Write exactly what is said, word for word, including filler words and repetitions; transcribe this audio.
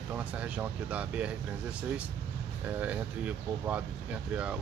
Então nessa região aqui da B R trezentos e dezesseis, é, entre o povoado, entre a,